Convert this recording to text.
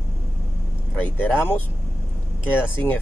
Reiteramos, queda sin